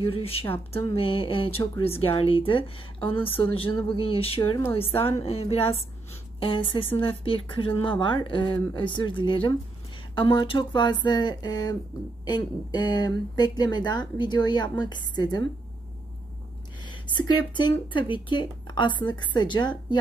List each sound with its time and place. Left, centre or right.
0.0 s speech: left
16.8 s speech: centre